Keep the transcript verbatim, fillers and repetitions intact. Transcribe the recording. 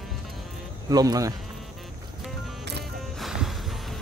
ล่มแล้วไง